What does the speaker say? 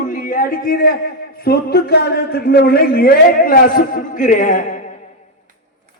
சொல்லி அடிக்கிற சொத்துக்காக திருந்தவன ஏ கிளாஸ் கொடுக்கிறேன்.